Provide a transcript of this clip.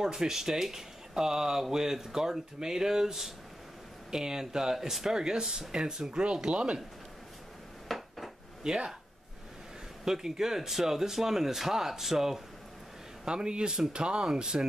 Swordfish steak with garden tomatoes and asparagus and some grilled lemon. Yeah, looking good. So this lemon is hot, so I'm going to use some tongs and